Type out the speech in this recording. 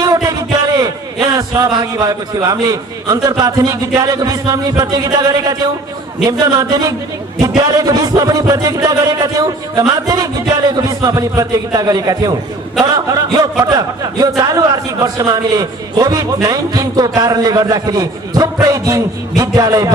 वटै विद्यालय यहाँ सहभागी भएको थियो। हामीले अन्तर प्राथमिक विद्यालयको बीचमा पनि प्रतियोगिता गरेका थियौँ, निम्न माध्यमिक विद्यालयको बीचमा पनि प्रतियोगिता गरेका थियौँ र माध्यमिक विद्यालयको बीचमा पनि प्रतियोगिता गरेका थियौँ। तर यो पटक यो चालु आर्थिक वर्षमा हामीले कोभिड-19 को कारणले गर्दाखेरि थुप्रै दिन विद्यालय।